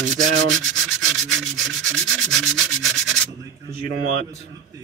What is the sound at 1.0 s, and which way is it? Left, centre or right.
Sanding, centre.